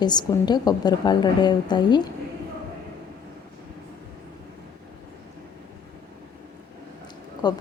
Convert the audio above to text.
చేసుకుంటే కొబ్బరి పాలు రెడీ అవుతాయి. కొబ్బరి.